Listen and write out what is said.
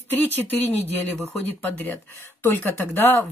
3-4 недели выходит подряд. Только тогда.